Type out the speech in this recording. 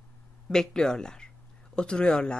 Bekliyorlar. Oturuyorlar.